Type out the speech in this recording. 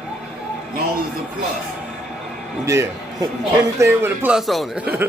Long as it's a plus. Yeah. Anything with a plus on it.